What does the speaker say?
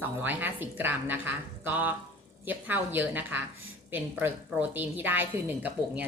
250 กรัมนะคะ ก็เทียบเท่าเยอะนะคะ เป็นโปรตีนที่ได้คือ 1 กระปุกเนี่ย